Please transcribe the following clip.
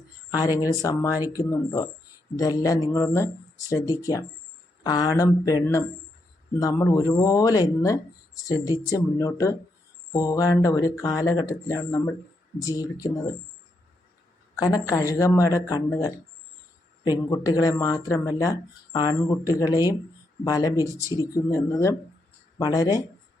ആരെങ്കിലും സമ്മാനിക്കുന്നുണ്ടോ? ഇതെല്ലാം നിങ്ങളൊന്ന് ശ്രദ്ധിക്കുക. ആണും പെണ്ണും നമ്മൾ ഒരുപോലെ ഇന്ന് ശ്രദ്ധിച്ച് മുന്നോട്ട് പോകേണ്ട ഒരു കാലഘട്ടത്തിലാണ് നമ്മൾ ജീവിക്കുന്നത്. കാരണം കഴുകന്മാരുടെ കണ്ണുകൾ പെൺകുട്ടികളെ മാത്രമല്ല ആൺകുട്ടികളെയും വല വിരിച്ചിരിക്കുന്നു എന്നത് വളരെ.